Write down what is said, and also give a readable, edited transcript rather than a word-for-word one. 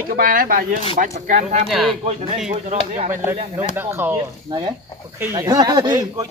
ក៏បានដែរបាទយើងមិនបាច់ប្រកាន់ថាពេលអង្គុយទៅនេះអង្គុយទៅនោះទេ មិនលើកនំដាក់ខ ហ្នឹងហើយ ខី ពេលអង្គុយ។